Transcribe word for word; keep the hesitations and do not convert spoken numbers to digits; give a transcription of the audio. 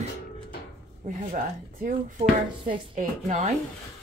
We have a two, four, six, eight, nine.